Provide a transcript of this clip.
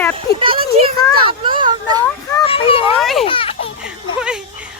บผิดวิธีค่ะ น้องข้ามไปแล้ว